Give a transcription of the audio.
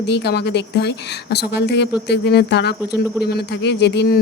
দিক আমাকে দেখতে হয়। আর সকাল থেকে প্রত্যেক দিনের তাড়া প্রচণ্ড পরিমাণে থাকে। যেদিন